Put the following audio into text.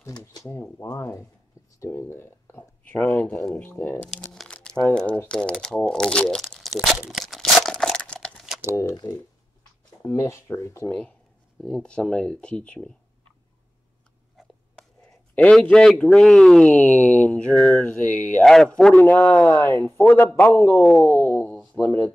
Understand why it's doing that. I'm trying to understand. Trying to understand this whole OBS system. It is a mystery to me. I need somebody to teach me. AJ Green jersey out of 49 for the Bungles. Limited.